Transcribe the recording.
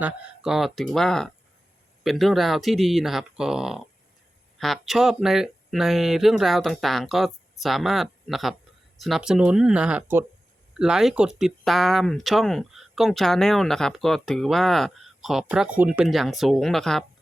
นะก็ถือว่า เป็นเรื่องราวที่ดีนะครับ ก็ หากชอบในเรื่องราวต่างๆ ก็สามารถนะครับสนับสนุนนะฮะกด ไลค์กดติดตามช่องก้องชาแนลนะครับ ก็ถือว่าขอบพระคุณเป็นอย่างสูงนะครับ